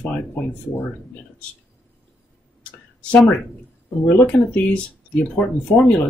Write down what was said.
5.4 minutes. Summary. When we're looking at these, the important formula.